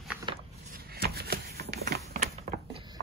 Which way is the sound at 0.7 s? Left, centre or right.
Right.